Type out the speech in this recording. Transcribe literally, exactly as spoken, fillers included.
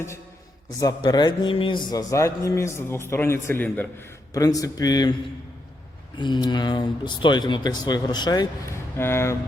За передній міст, за задній міст, за двосторонній циліндр. В принципі, м, стоїть воно тих своїх грошей. Е,